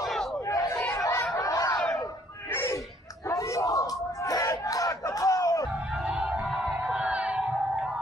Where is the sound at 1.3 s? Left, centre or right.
Left.